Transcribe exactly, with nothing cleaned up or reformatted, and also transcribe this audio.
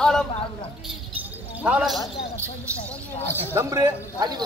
தாளம் தாளம் தம்பு.